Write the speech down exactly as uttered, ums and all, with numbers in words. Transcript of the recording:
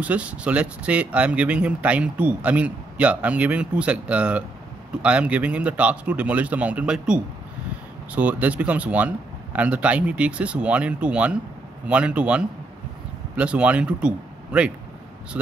So let's say I am giving him time two. I mean, yeah, I'm giving two sec. Uh, I am giving him the task to demolish the mountain by two. So this becomes one, and the time he takes is one into one, one into one plus one into two, right? So